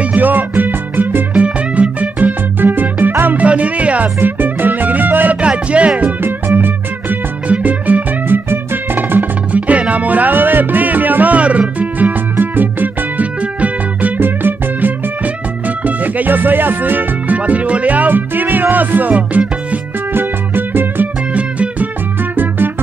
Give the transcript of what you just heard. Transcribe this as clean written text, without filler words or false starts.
Yo, Anthony Díaz, el negrito del caché, enamorado de ti, mi amor. Es que yo soy así, cuatriboleado y minoso.